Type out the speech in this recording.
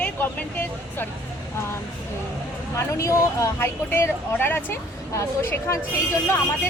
গভর্নমেন্টের, সরি, মাননীয় হাইকোর্টের অর্ডার আছে, তো সেই জন্য আমাদের।